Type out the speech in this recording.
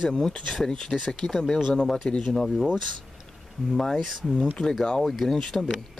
É muito diferente desse aqui, também usando uma bateria de 9 volts, mas muito legal e grande também.